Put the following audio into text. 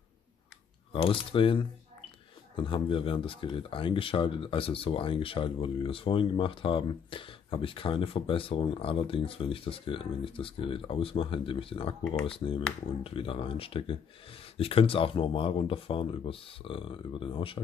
Rausdrehen. Dann haben wir, während das Gerät eingeschaltet, also so eingeschaltet wurde, wie wir es vorhin gemacht haben, habe ich keine Verbesserung. Allerdings, wenn ich das Gerät ausmache, indem ich den Akku rausnehme und wieder reinstecke. Ich könnte es auch normal runterfahren über den Ausschalter.